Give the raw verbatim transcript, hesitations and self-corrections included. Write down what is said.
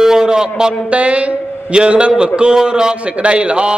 រកបុណ្យទេ យើងនឹងវាគួររកសេចក្តីល្អ។